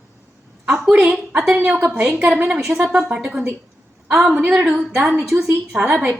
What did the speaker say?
అప్పుడే అతనిని ఒక భయంకరమైన విషసర్పం పట్టుకుంది. ఆ మునివరుడు దాన్ని చూసి చాలా భయపడ్డాడు.